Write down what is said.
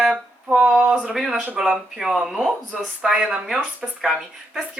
Po zrobieniu naszego lampionu zostaje nam miąższ z pestkami. Pestki